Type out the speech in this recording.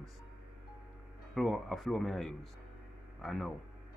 Flow, a Flow mi a use. I know.